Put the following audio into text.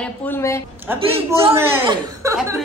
Pool में। अप्रैल फूल में।